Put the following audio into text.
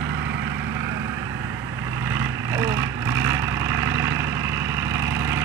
Oh.